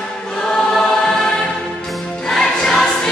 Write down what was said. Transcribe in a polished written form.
Lord, let justice.